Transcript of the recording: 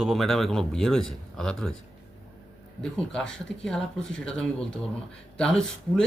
ম্যাডামের কোনো বিয়ে রয়েছে, আঘাত রয়েছে? দেখুন, কার সাথে কি আলাপ রয়েছে সেটা তো আমি বলতে পারবো না। তাহলে স্কুলে।